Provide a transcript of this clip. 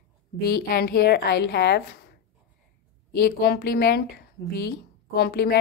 B, and here I'll have A complement B complement.